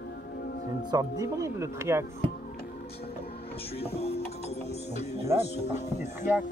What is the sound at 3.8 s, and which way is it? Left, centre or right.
Speech, left.